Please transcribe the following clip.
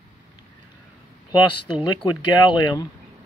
Plus the liquid gallium.